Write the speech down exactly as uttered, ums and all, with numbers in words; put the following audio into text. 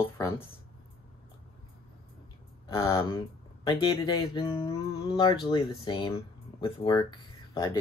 Fronts. Um, my day-to-day has been largely the same with work five days.